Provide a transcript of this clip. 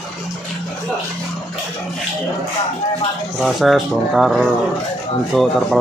Proses bongkar untuk terpal.